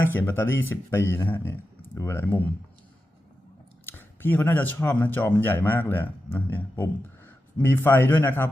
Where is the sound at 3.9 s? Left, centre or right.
Left.